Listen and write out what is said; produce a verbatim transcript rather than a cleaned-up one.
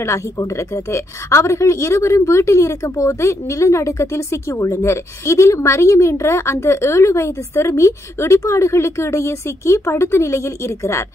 ஆகிக் கொண்டிருக்கிறது. அவர்கள் இருவரும் வீட்டில் இருக்கும் போது நிலநடுக்கத்தில் சிக்கியுள்ளனர். இதில் மரியம் என்ற அந்த ஏழு வயது சிறுமி இடிபாடுகளுக்கு இடையே சிக்கி படுத்த நிலையில் இருக்கிறார்.